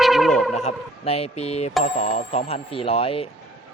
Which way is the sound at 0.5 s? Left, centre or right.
Left.